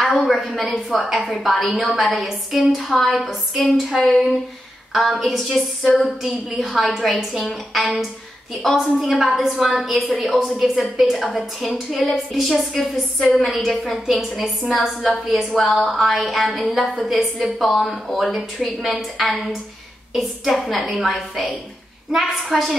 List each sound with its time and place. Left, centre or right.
0.0 s a woman's voice: centre
4.9 s a woman's voice: centre